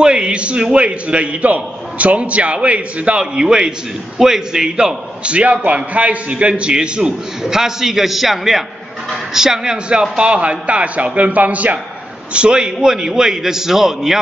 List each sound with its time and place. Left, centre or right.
0.0 s a man's voice: centre
10.1 s a man's voice: right
12.3 s a man's voice: right